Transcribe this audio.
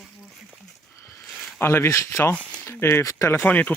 Ale wiesz co? W telefonie tu.